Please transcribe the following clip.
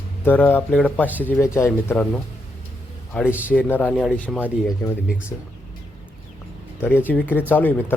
तर आपल्याकडे 500ची बॅच आहे मित्रांनो, 250 नर आणि 250 मादी याच्यामध्ये मिक्स. तर याची विक्री चालू आहे मित्रांनो.